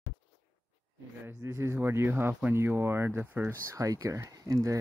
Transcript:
Hey guys, this is what you have when you are the first hiker in the